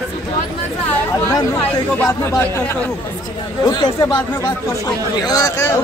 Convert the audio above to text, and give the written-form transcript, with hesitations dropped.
बहुत मजा आया। अदनान रुक, तेरे को बाद में बात करता हूँ। रुक, कैसे बाद में बात करता हूँ।